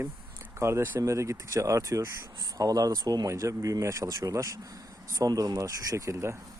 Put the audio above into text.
Kardeşlemeleri gittikçe artıyor. Havalar da soğumayınca büyümeye çalışıyorlar. Son durumlar şu şekilde.